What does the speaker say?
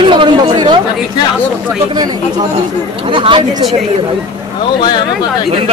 अरे हाथ नीचे कर ले भाई।